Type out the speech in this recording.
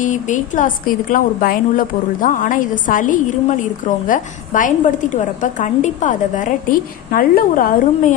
Wait லாஸ்க்கு இதுக்கெல்லாம் ஒரு பயனுள்ள பொருள் தான். ஆனால் இதை சளி இருமல் இருக்கிறவங்க பயன்படுத்திட்டு வரப்ப கண்டிப்பாக அதை விரட்டி நல்ல ஒரு அருமையான.